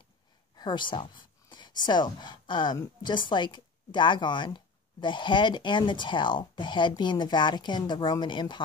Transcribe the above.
Herself. So, just like Dagon, the head and the tail, the head being the Vatican, the Roman Empire.